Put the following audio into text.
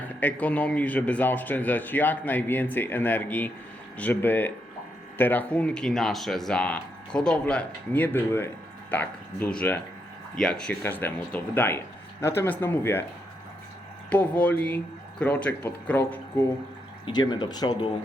Ekonomii, żeby zaoszczędzać jak najwięcej energii, żeby te rachunki nasze za hodowlę nie były tak duże, jak się każdemu to wydaje. Natomiast no mówię, powoli, kroczek po kroku idziemy do przodu.